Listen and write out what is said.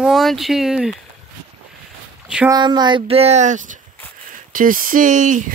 Want to try my best to see.